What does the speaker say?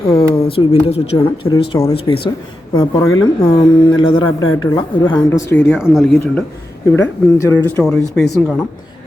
Window switch കാണാം. ചെറിയൊരു storage space. പുറകിലും leather wrapped ആയിട്ടുള്ള ഒരു hand rest area നൽകിയിട്ടുണ്ട്. ഇവിടെ ചെറിയൊരു സ്റ്റോറേജ് സ്പേസും കാണാം.